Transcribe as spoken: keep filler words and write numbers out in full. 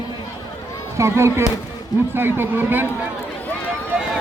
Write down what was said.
সকলকে উৎসাহিত করবেন।